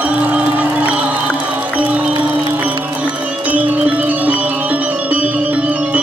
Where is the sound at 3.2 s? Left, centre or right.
Right.